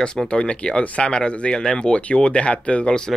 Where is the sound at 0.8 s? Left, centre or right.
Left.